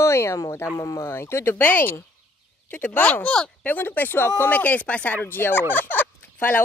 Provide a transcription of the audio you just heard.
Oi, amor da mamãe. Tudo bem? Tudo bom? Pergunta pro pessoal como é que eles passaram o dia hoje. Fala.